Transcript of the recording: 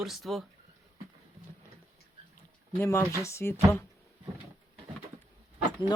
Нема вже світла.